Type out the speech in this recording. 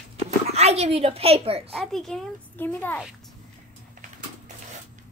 I give you the papers. Abby, give me that.